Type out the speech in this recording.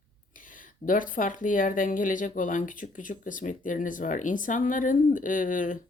Dört farklı yerden gelecek olan küçük küçük kısmetleriniz var. İnsanların